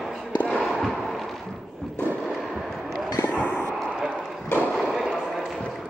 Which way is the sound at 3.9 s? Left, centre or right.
Centre.